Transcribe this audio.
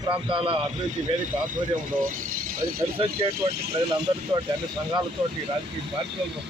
ప్రాంతాల అభివృద్ధి వేదిక ఆధ్వర్యంలో అది కలిసి వచ్చేటువంటి ప్రజలందరితోటి, అన్ని సంఘాలతోటి, రాజకీయ పార్టీలను.